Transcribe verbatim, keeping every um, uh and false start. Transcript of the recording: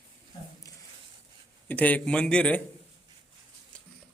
इथे एक मंदिर आहे.